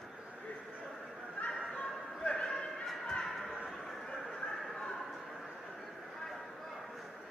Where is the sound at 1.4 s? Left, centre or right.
Left.